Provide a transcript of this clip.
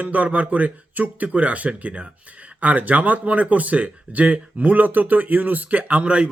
দরবার করে চুক্তি করে আসেন কিনা। আর জামাত মনে করছে যে মূলত তো ইউনূসকে আমরাই।